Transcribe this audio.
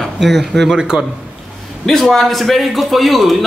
Ya, remote record. This one is very good for you.